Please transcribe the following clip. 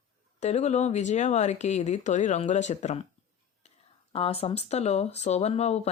తెలుగులో విజయ వారికి ఇది తొలి రంగుల చిత్రం. ఆ సంస్థలో శోభన్ బాబు.